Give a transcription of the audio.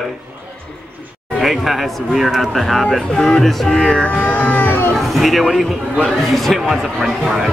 Hey guys, we are at the Habit. Food is here. PJ, what do you what? PJ wants a French fry.